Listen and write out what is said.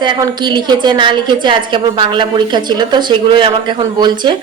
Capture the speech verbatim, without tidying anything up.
এখন কি লিখেছে না লিখেছে, আজকে আবার বাংলা পরীক্ষা ছিল, তো সেগুলোই আমাকে এখন বলছে।